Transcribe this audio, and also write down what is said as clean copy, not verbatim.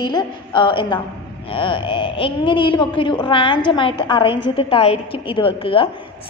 എന്താ എങ്ങനെയും ഒക്കെ ഒരു റാൻഡമായിട്ട് അറേഞ്ച് ചെയ്തിട്ടായിരിക്കും ഇത് വെക്കുക.